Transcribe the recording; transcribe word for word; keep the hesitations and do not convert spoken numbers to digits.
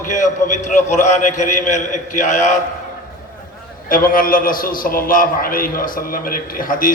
পবিত্র কোরআনে কারীমের একটি আয়াত এবং আল্লাহ রসুল সাল্লাল্লাহু আলাইহি ওয়াসাল্লামের একটি হাদিস।